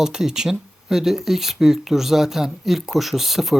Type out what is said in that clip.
6 için ve de x büyüktür zaten ilk koşul 0.